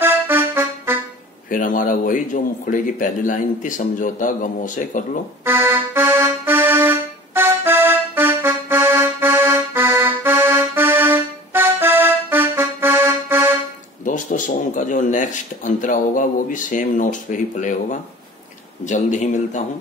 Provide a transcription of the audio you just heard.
फिर हमारा वही जो मुखड़े की पहली लाइन थी, समझौता गमों से कर लो। दोस्तों सॉन्ग का जो नेक्स्ट अंतरा होगा वो भी सेम नोट्स पे ही प्ले होगा। जल्द ही मिलता हूँ।